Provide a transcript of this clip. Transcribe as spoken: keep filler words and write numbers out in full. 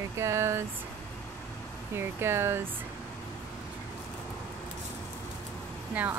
Here it goes. Here it goes. Now